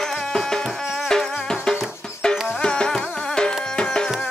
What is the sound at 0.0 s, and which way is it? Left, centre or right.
Music, centre.